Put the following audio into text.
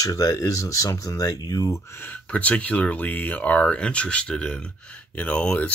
That isn't something that you particularly are interested in. You know, it's